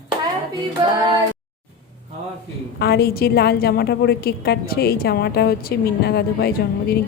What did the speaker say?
আর এই যে লাল জামাটা পরে কেক কাটছে, এই জামাটা হচ্ছে মিন্না দাদুভাই জন্মদিনে।